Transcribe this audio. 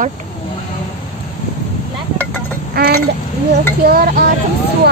And here are some swans.